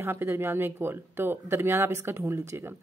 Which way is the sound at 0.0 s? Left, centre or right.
Right.